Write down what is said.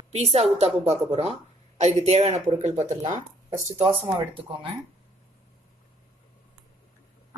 பீஸா ஊத்தாப்பம் பார்க்க போகிறோம். அதுக்கு தேவையான பொருட்கள் பார்த்துடலாம். ஃபஸ்ட்டு தோசை மாவு எடுத்துக்கோங்க.